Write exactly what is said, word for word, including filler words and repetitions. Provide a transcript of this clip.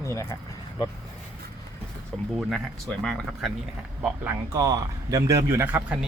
นี่นะฮะรถ สมบูรณ์นะฮะสวยมากนะครับคันนี้นะฮะเบาะหลังก็เดิมๆอยู่นะครับคันนี้